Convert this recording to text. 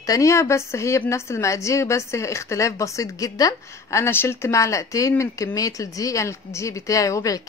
تانية، بس هي بنفس المقادير بس اختلاف بسيط جدا. أنا شلت معلقتين من كمية الدقيق، يعني الدقيق بتاعي ربع.